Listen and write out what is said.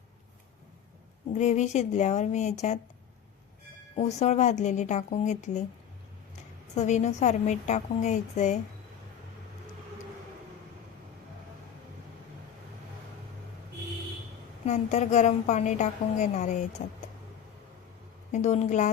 Gravy शिजल्यावर मी याच्यात उसळ भाजलेली टाकून घेतली. चवीनुसार मीठ टाकून घ्यायचं आहे. नंतर गरम पाणी टाकून घेणार आहे याच्यात. मी 2 ग्लास.